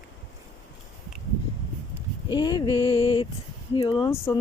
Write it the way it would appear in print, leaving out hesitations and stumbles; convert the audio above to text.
Evet, yolun sonu.